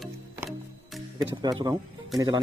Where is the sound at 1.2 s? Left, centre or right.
Centre.